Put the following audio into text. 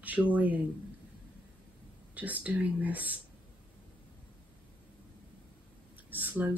Enjoying just doing this slow,